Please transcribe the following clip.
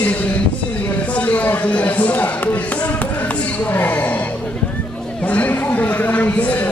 El 37 aniversario de la ciudad de San Francisco. Para el punto de.